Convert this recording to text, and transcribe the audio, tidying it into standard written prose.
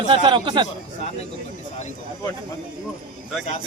Sir, sir, ఒక్కసారి.